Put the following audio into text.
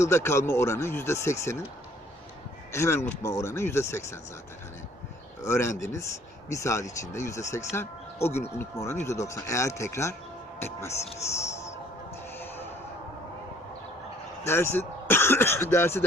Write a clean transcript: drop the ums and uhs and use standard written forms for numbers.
Akılda kalma oranı %80'in, hemen unutma oranı %80 zaten. Hani öğrendiniz bir saat içinde %80, o gün unutma oranı %90 eğer tekrar etmezsiniz. Dersi